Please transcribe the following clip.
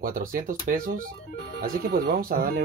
400 pesos. Así que pues vamos a darle.